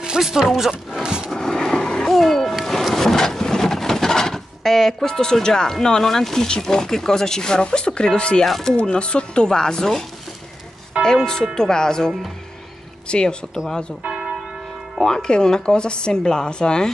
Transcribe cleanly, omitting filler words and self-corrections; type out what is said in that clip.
Questo lo uso. Questo so già, no, non anticipo che cosa ci farò. Questo credo sia un sottovaso. È un sottovaso. Sì, è un sottovaso. Ho anche una cosa assemblata, eh.